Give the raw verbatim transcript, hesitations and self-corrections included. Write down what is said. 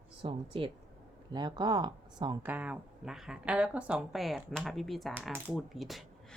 สองเจ็ด แล้วก็สองเก้านะคะอ่ะแล้วก็สองแปดนะคะพี่พี่จ๋าอ่ะพูดผิด